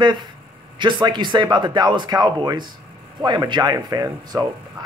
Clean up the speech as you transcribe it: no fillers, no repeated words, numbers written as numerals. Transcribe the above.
Just like you say about the Dallas Cowboys, who I am a Giant fan, so